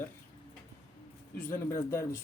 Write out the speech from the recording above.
Üzerine biraz derbi.